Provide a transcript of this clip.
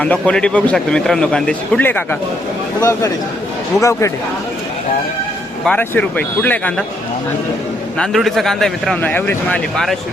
कांदा क्वालिटी बघू शकतो मित्रांनो कांद्याची. कुठले काका? उगावखेडे. 1200 रुपये. कुठला आहे कांदा? नांदुर्डीचा कांदा आहे मित्रांनो. ॲव्हरेज माल आहे 1200.